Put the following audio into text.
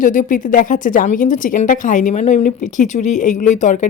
যদিও প্রীতি দেখাচ্ছে যে আমি কিন্তু চিকেনটা খাইনি, মানে এমনি খিচুড়ি এইগুলোই তরকারি।